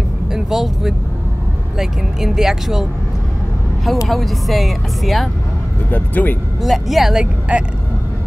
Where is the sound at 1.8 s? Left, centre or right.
Centre.